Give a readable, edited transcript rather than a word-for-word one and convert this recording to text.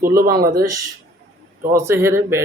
করলো বাংলাদেশ টসে হেরে।